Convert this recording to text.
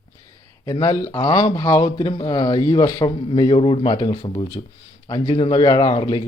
എന്നാൽ ആ ഭാവത്തിനും ഈ വർഷം മെയ്യോടുകൂടി മാറ്റങ്ങൾ സംഭവിച്ചു. 5-ൽ നിന്ന വ്യാഴം 6-ലേക്ക്.